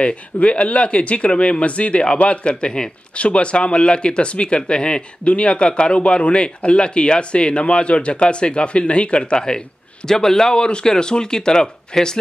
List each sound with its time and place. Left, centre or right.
0.0 s speech: left